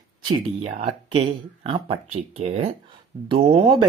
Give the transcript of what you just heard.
ചിടിയാക്കെ ആ പക്ഷിക്ക് ദോ.